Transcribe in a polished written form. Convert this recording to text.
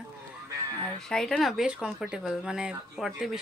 আর শাড়িটা না বেশ কমফোর্টেবল, মানে পরতে।